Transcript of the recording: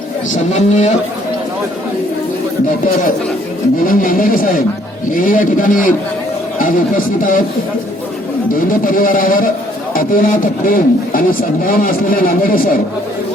सन्माननीय डॉक्टर गोविंद नांदेडे साहेब हेही या ठिकाणी आज उपस्थित आहेत. धोंडे परिवारावर अतोनात प्रेम आणि सद्भावना असलेले नांदेडे सर.